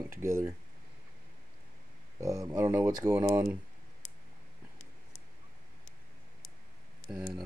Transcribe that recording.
Together. I don't know what's going on, and I